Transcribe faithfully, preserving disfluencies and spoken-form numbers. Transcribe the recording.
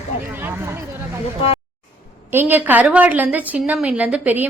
இங்க கருவாடுல இருந்து சின்ன மீன்ல இருந்து பெரிய.